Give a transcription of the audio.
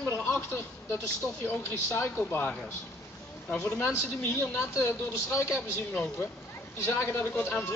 We erachter dat het stofje ook recyclebaar is. Nou, voor de mensen die me hier net door de struik hebben zien lopen, die zagen dat ik wat.